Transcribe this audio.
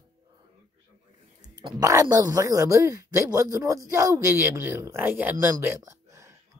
Bye, motherfucker. They wasn't what the joke. I ain't got nothing left.